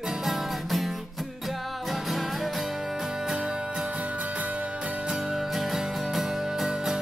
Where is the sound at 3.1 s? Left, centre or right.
Centre.